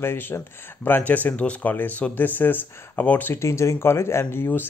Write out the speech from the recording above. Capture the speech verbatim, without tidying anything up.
Branches in those colleges. So this is about City Engineering College, and you